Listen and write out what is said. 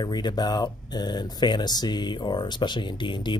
I read about in fantasy or especially in D&D